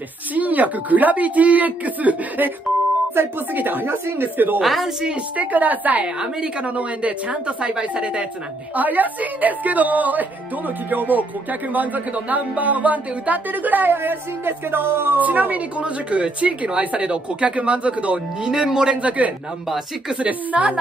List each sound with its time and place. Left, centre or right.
0.3 s speech: right
3.5 s a woman's voice: right
4.6 s a woman's voice: centre
5.4 s a woman's voice: right
8.7 s speech: right
15.1 s speech: right
15.8 s speech: right
18.4 s a woman's voice: centre
19.0 s speech: right